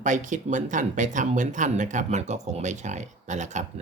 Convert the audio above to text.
ไปคิดเหมือนท่านไปทำเหมือนท่านนะครับ มันก็คงไม่ใช่นั่นแหละครับ